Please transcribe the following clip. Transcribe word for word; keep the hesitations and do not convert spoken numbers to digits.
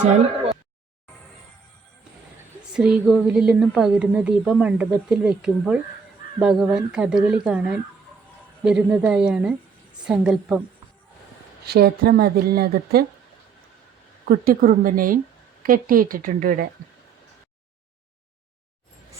ശ്രീകോവിലിൽ നിന്നും പകരുന്ന ദീപം മണ്ഡപത്തിൽ വയ്ക്കുമ്പോൾ ഭഗവാൻ കഥകളി കാണാൻ വരുന്നതായാണ് സങ്കല്പം. ക്ഷേത്രമതിലിനകത്ത് കുട്ടിക്കുറുമ്പനെയും കെട്ടിയിട്ടിട്ടുണ്ട് ഇവിടെ.